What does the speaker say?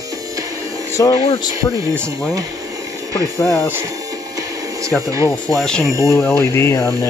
So it works pretty decently, pretty fast. It's got that little flashing blue LED on